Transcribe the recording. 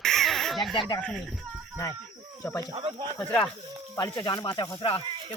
দেখ দেখ দেখ, শুনি নাই, চপাই চ খসরা পালিচ, জান বাঁচা খসরা।